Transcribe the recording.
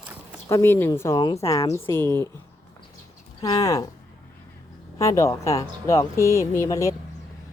ก็มี1 2 3 4 5 5ดอกค่ะ ดอกที่มีเมล็ด